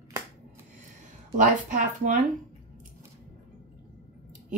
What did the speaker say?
Life path one.